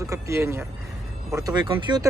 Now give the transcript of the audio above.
Pioneer. Бортовий комп'ютер.